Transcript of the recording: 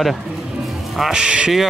Achei.